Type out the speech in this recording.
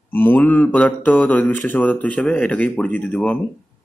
মূল পদার্থ তড়িৎ বিশ্লেষ্য পদার্থ হিসেবে এটাকেই পরিচিতি দেবো আমি।